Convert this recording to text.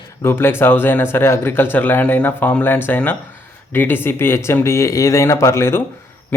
Duplex house అయినా సరే, agriculture land అయినా, ఫామ్ ల్యాండ్స్ అయినా, డిటిసిపి, హెచ్ఎండిఏ ఏదైనా పర్లేదు.